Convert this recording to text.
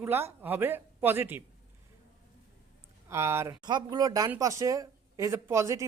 হবে পজিটিভ, আর সবগুলো ডান পাশে এই যে পজিটিভ।